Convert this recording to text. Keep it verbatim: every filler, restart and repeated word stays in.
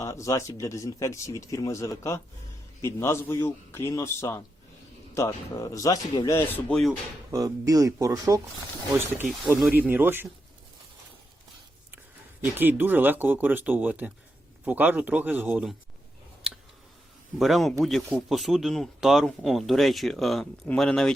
Засіб для дезінфекції від фірми З В К під назвою Кліносан. Так, е, засіб являє собою е, білий порошок, ось такий однорідний розчин, який дуже легко використовувати. Покажу трохи згодом. Беремо будь-яку посудину, тару. О, до речі, е, у мене навіть